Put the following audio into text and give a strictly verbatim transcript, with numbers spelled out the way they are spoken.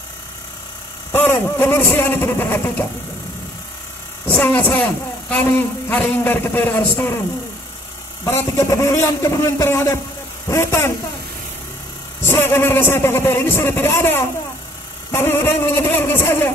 Tolong kemanusiaan itu diperhatikan. Sangat sayang, kami hari ini dari Ketere harus turun. Berarti kepedulian-kepedulian terhadap hutan Suaka Marga Satwa Ketere ini sudah tidak ada. Tapi hutan hanya diamkan saja.